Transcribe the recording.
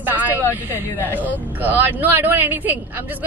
Just about to tell you that. Oh God, no, I don't want anything. I'm just going.